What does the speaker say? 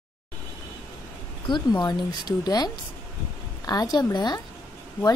Good morning students. আজ আমরা